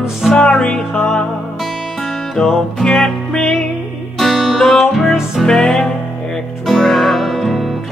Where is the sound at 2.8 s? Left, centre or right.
Centre.